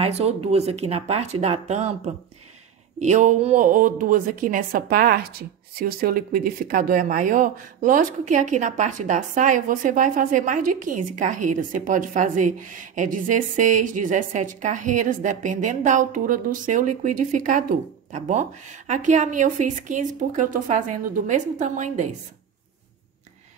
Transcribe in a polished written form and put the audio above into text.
Ou duas aqui na parte da tampa, e ou uma ou duas aqui nessa parte, se o seu liquidificador é maior, lógico que aqui na parte da saia você vai fazer mais de 15 carreiras. Você pode fazer 16, 17 carreiras, dependendo da altura do seu liquidificador, tá bom? Aqui a minha eu fiz 15 porque eu tô fazendo do mesmo tamanho dessa.